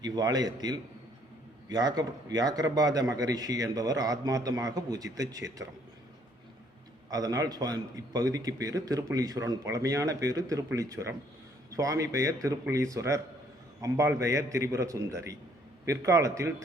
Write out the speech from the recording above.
இவ்வாலயத்தில் வியாக்கிரபாத மகரிஷி என்பவர் ஆத்மார்த்தமாக பூஜித்த சேத்திரம். அதனால் இப்பகுதிக்கு பேர் திருப்புலீஸ்வரன். பழமையான பேர் திருப்புலீஸ்வரம். சுவாமி பெயர் திருப்புலீஸ்வரர், அம்பாள் பெயர் திரிபுர சுந்தரி. பிற்காலத்தில்